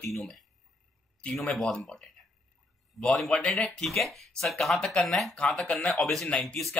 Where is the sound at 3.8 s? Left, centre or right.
Centre.